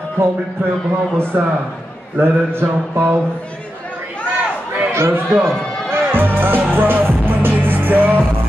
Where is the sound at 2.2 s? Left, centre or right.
Right.